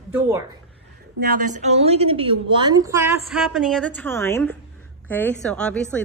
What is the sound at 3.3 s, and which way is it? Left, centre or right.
A woman's voice, centre.